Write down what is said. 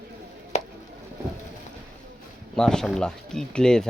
মাশাল্লাহ কি গ্লেজ।